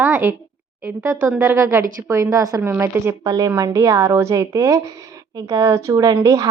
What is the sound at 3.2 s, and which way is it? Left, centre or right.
Speech, right.